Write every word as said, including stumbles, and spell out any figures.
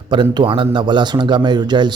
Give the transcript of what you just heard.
પરંતુ આણંદના વલાસણ ગામે યોજાયેલ.